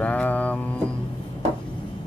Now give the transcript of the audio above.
Ram.